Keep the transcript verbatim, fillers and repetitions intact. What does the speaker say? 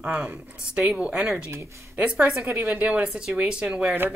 um, stable energy. This person could even deal with a situation where they're